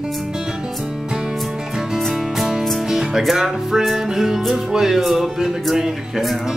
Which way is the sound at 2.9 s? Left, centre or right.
Centre.